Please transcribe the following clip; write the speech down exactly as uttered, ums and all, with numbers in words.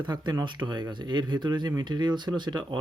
থাকতে নষ্ট হয়ে গেছে। এর ভেতরে যে মেটেরিয়াল ছিল সেটা।